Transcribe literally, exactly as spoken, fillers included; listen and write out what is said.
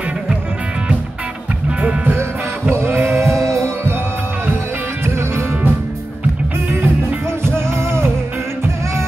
Because I